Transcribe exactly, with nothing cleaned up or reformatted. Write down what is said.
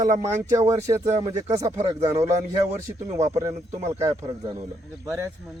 मला मागच्या वर्षाचा म्हणजे कसा फरक जाणवला आणि ह्या वर्षी तुम्ही वापरल्यानंतर तुम्हाला काय फरक जाणवला? म्हणजे बऱ्याच म्हणजे.